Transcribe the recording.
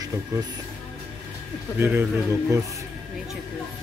9 1.59. Neyi çekiyorsun?